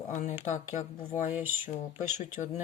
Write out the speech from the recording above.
А не так, як буває, що пишуть одне.